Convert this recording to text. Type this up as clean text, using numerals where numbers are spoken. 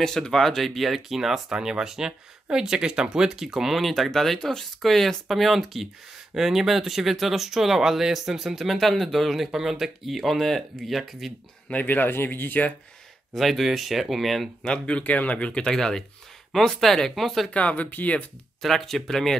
Jeszcze dwa JBL-ki na stanie właśnie. No widzicie, jakieś tam płytki, komunie i tak dalej. To wszystko jest pamiątki. Nie będę tu się wielce rozczulał, ale jestem sentymentalny do różnych pamiątek i one, jak najwyraźniej widzicie, znajdują się u mnie nad biurkiem, na biurku i tak dalej. Monsterek. Monsterka wypiję w trakcie premiery.